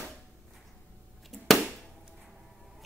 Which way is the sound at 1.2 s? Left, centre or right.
Centre.